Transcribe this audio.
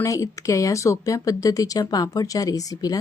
इतक्या या सोप्या पद्धतीच्या पापडच्या रेसिपीला.